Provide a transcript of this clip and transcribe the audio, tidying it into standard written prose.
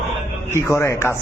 কি করে কাজ?